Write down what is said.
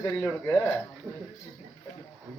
தெரியல உனக்கு.